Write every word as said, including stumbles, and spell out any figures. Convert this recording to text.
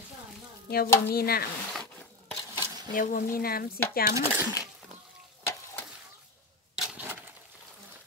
เดี๋ยวบ่มีน้ำ เดี๋ยวบ่มีน้ำสิจำ